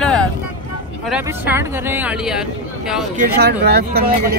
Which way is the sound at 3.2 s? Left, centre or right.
Right.